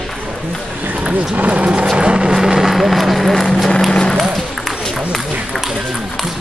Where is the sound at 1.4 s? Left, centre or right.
Right.